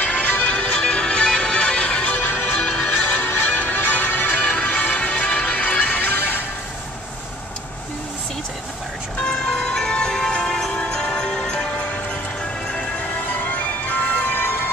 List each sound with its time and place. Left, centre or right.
0.1 s music: left
9.2 s music: centre
10.7 s music: centre
13.4 s music: left
14.4 s emergency vehicle: left